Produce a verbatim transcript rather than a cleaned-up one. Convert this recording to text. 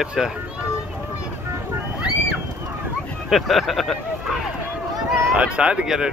Getcha. I tried to get her.